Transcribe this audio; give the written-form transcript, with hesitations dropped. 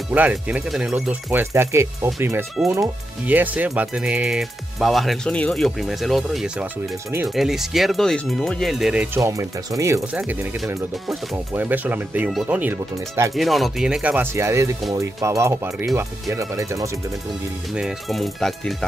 Auriculares, tienen que tener los dos puestos, ya que oprimes uno y ese va a bajar el sonido, y oprimes el otro y ese va a subir el sonido. El izquierdo disminuye, el derecho aumenta el sonido, o sea que tiene que tener los dos puestos. Como pueden ver, solamente hay un botón y el botón está aquí. Y no tiene capacidades de como ir para abajo, para arriba, para izquierda, para derecha, no, simplemente un es como un táctil.